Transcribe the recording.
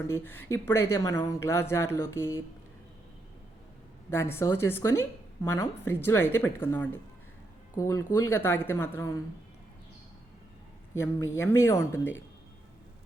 ఇప్పుడైతే మనం గ్లాస్ జార్లోకి దాన్ని సర్వ్ చేసుకొని మనం ఫ్రిడ్జ్లో అయితే పెట్టుకుందామండి. కూల్ కూల్గా తాగితే మాత్రం యమ్మీ యమ్మీగా ఉంటుంది.